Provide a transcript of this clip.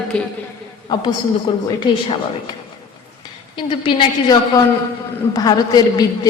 অপছন্দ করব, এটাই স্বাভাবিক। কিন্তু পিনাকি যখন ভারতের বিদ্বেষ।